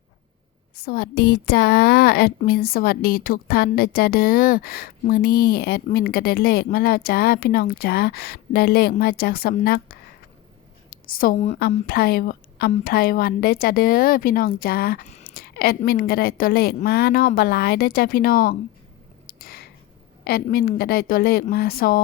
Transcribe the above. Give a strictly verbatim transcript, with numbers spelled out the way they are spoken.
สวัสดีจ้าแอดมินสวัสดีทุกท่านเด้อจ้าเด้อมื้อนี้แอดมินก็ได้เลขมาแล้วจ้าพี่น้องจ้าได้เลขมาจากสำนัก สงฆ์อำไพอำไพวันเด้อจ้าเด้อพี่น้องจ้า แอดมินก็ได้ตัวเลขมาเนาะบ่หลายเด้อจ้าพี่น้อง แอดมินก็ได้ตัวเลขมาสอง